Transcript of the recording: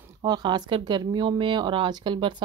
और ख़ासकर गर्मियों में और आजकल बरसात।